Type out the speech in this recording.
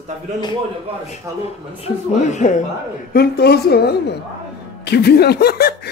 Tá virando o olho agora? Você tá louco, mano? Você tá zoando, velho? Para. Eu não tô zoando, mano. Que vira.